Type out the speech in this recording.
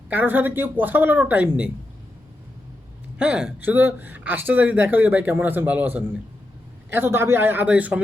কারোর সাথে কেউ কথা বলারও টাইম নেই। হ্যাঁ, শুধু আসতে যাই দেখা হইলে ভাই কেমন আছেন, ভালো আছেন, এত দাবি আদায়।